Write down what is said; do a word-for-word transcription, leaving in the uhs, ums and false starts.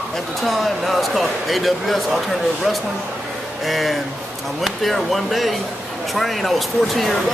At the time. Now it's called A W S, Alternative Wrestling. And I went there one day, trained. I was fourteen years old.